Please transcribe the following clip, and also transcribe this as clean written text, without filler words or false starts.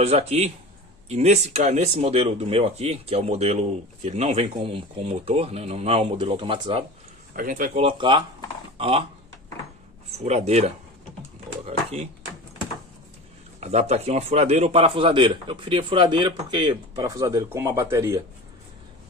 Aqui, e nesse modelo do meu aqui, que é o modelo que ele não vem com motor, né? Não é um modelo automatizado, a gente vai colocar a furadeira. Vou colocar aqui. Adapta aqui uma furadeira ou parafusadeira. Eu preferia furadeira porque parafusadeira, como a bateria